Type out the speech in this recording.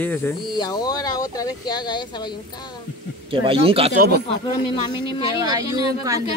Y ahora otra vez que haga esa bayuncada. Que bayunca sopa. Pero mi mami ni marido tiene.